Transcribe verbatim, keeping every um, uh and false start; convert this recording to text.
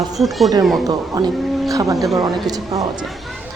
Food কোর্টের মতো, অনেক খাবার দাবার, অনেক কিছু পাওয়া যায়।